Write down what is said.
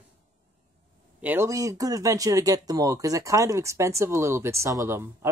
Yeah, it'll be a good adventure to get them all, because they're kind of expensive a little bit, some of them. I